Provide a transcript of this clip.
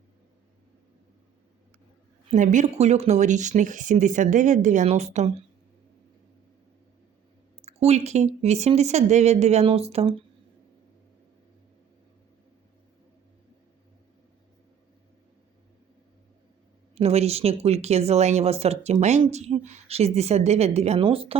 Набір кульок новорічних 79,90. Кульки 89,90. Новорічні кульки зелені в асортименті 69,90.